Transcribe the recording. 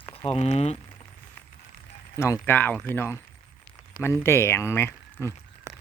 ของน้องก้าวพี่น้อง มันแดงไหม